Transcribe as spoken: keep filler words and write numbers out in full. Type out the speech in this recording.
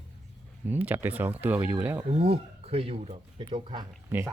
หืมจับได้สองตัวก็อยู่แล้ว อู้เคยอยู่ดอกกระจกข้าง นี่